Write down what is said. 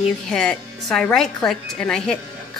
You hit, so I right clicked and I hit